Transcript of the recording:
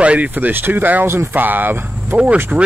Rated for this 2005 Forest.